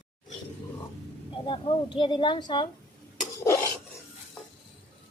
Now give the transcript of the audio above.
দেখো উঠিয়ে দিলাম সব।